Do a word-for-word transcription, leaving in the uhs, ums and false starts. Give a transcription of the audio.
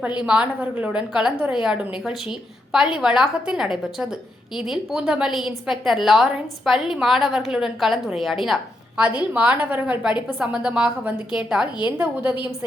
பள்ளி மாணவர்களுடன் கலந்துரையாடும் நிகழ்ச்சி பள்ளி வளாகத்தில் நடைபெற்றது. இதில் பூந்தமல்லி இன்ஸ்பெக்டர் லாரன்ஸ் பள்ளி மாணவர்களுடன் கலந்துரையாடினார். அதில் மாணவர்கள் படிப்பு சம்பந்தமாக வந்து கேட்டால் எந்த உதவியும்.